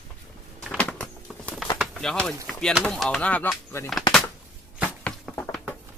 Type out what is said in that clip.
เดี๋ยวเขาก็เปลี่ยนมุมเอานะครับเนาะแบบนี้